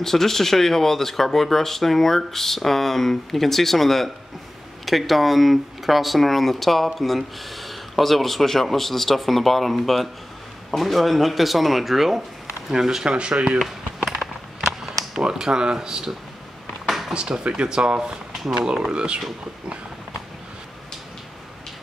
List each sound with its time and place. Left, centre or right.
0.0 s speech: centre
12.7 s speech: centre
13.0 s speech: right
14.6 s a sound: centre
15.3 s speech: right
16.8 s drawer open or close: centre
17.1 s speech: right